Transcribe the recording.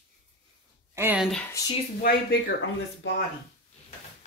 And she's way bigger on this body.